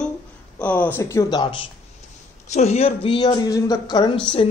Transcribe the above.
Secure the arch. So here we are using the current.